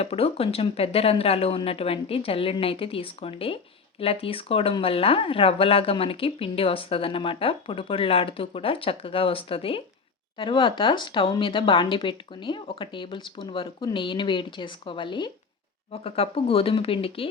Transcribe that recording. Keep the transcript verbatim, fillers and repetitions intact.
అప్పుడు కొంచెం పెద్ద రంధ్రాలు ఉన్నటువంటి జల్లెడని అయితే తీసుకోండి. ఇలా తీసుకోవడం వల్ల రవ్వలాగా మనకి పిండి వస్తుంది అన్నమాట. పొడి పొడిలాడుతూ కూడా చక్కగా వస్తుంది. తరువాత స్టవ్ మీద బాండి పెట్టుకుని ఒక టేబుల్ స్పూన్ వరకు నెయ్యిని వేడి చేసుకోవాలి. ఒక కప్పు గోధుమ పిండికి.